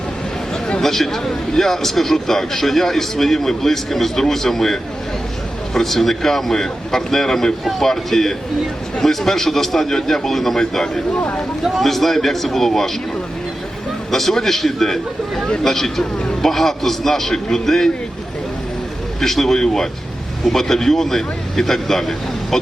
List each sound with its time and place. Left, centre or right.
0.8 s a man's voice: centre
11.2 s speech: left
11.7 s a man's voice: centre
14.1 s a man's voice: centre
19.2 s a man's voice: centre